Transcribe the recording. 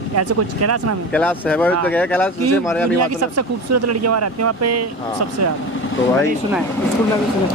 ऐसे कुछ कैलाश नाम है। कैलाश है भाई, तो कैलाश जैसे हमारे दुनिया की सबसे खूबसूरत लड़कियां वहाँ रहती हैं वहाँ पे सबसे ज़्यादा। तो भाई सुना है स्कूल में भी सुना।